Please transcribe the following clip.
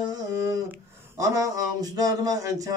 Anam şu derdime.